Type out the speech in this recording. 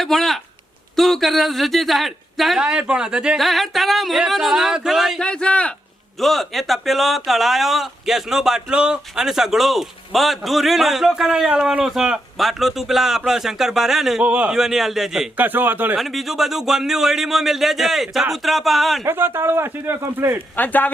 ભણા, તું કરે જજે, જાહેર જાહેર. જાહેર ભણા જજે. જાહેર, તારા મામાનું નામ ખરાબ થાય છે. જો એ તપેલો, કળાયો, ગેસનો બાટલો અને સગડો બધું રહ્યું ને. બાટલો કરાવી આલવાનો છે. બાટલો તું પેલા આપડો શંકર ભાર્યા ને ઓવે. ઈવની આલ દેજે. કશો વાંધો નહીં. અને બીજું બધું ગોમની ઓયડીમાં મેલ દેજે, ચબૂતરા પહાણ. એ તો તાળું વાસી દે કમ્પ્લીટ. અને ચાવી.